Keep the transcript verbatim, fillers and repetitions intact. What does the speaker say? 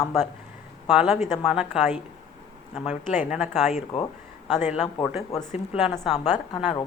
சாம்பார் பல விதமான காய், நம்ம வீட்டில் என்னென்ன காய் இருக்கோ அதையெல்லாம் போட்டு ஒரு சிம்பிளான சாம்பார். ஆனால் ரொம்ப.